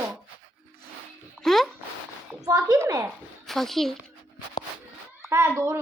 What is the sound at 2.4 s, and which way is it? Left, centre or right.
Speech, right.